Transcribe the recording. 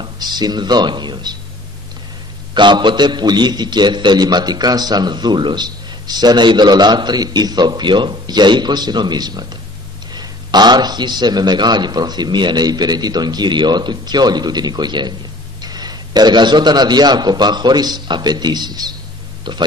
Συνδόνιος. Κάποτε πουλήθηκε θεληματικά σαν δούλος σε ένα ειδωλολάτρη ηθοποιό για 20 νομίσματα. Άρχισε με μεγάλη προθυμία να υπηρετεί τον Κύριό του και όλη του την οικογένεια. Εργαζόταν αδιάκοπα χωρίς απαιτήσεις. Το